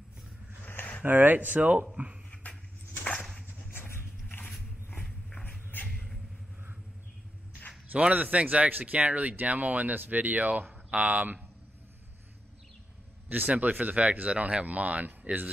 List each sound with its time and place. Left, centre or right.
0.7 s a sound: left
1.0 s speech: right
3.7 s a sound: left
5.7 s vehicle: left
7.9 s speech: right
13.3 s speech: right